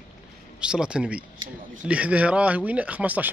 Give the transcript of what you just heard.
صلاة النبي. اللي حذاه راه وين 15.